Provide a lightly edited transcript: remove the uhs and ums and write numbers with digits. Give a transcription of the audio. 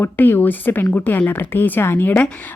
ഒട്ടും യോജിച്ച പെൺകുട്ടിയല്ല. പ്രത്യേകിച്ച് അനിയുടെ.